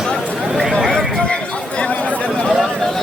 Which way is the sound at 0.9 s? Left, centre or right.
Centre.